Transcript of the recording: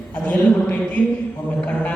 ಅದು ಎಲ್ಲಿ ಹೊಂಟೈತಿ? ಒಮ್ಮೆ ಕಣ್ಣ.